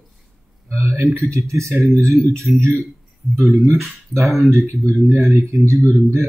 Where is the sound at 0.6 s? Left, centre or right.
Right.